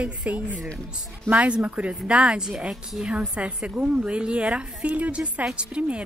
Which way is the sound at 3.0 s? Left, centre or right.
Right.